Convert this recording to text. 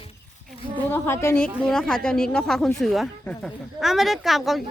ดูนะคะเจ้านิกดูนะคะเจ้านิกนะคะคุณเสือ ไม่ได้กลับกับ